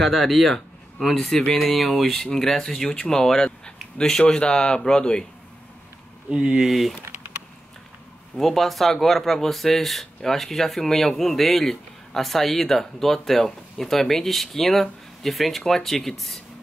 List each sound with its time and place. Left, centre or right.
0.0 s a man's voice: centre
6.3 s speech: centre
6.6 s speech: centre
8.4 s speech: centre